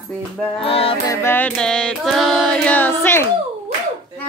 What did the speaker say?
Happy birthday to you. Sing!